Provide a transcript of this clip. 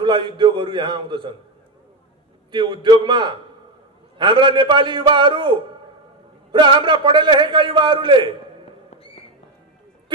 ठुला उद्योगहरू यहाँ आउँदछन्। ती उद्योगमा हाम्रा नेपाली युवाहरू र हाम्रा पढे लेखेका युवाहरूले।